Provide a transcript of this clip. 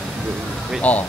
Wait. Oh.